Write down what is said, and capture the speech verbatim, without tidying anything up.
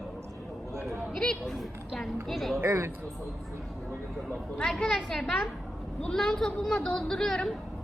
Direkt yani direkt. Evet. Arkadaşlar, ben bundan topuma dolduruyorum.